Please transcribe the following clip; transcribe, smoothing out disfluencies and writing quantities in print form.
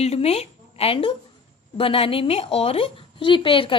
में एंड बनाने में और रिपेयर।